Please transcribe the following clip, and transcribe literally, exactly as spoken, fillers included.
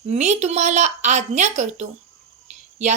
मी तुम्हाला आज्ञा करतो. या.